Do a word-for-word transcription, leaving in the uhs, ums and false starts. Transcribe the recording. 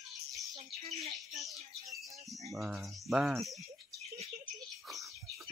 សំខាន់អ្នកឈរក្បែរដើមបឺ បាទបាទ។